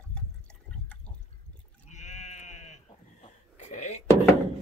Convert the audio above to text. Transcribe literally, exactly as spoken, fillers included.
Okay.